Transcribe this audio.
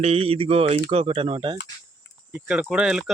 ఇదిగో ఇంకొకటి అనమాట. ఇక్కడ కూడా ఎలుక.